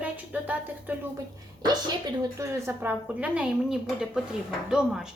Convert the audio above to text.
Речі, додати, хто любить. І ще підготую заправку. Для неї мені буде потрібен домашній.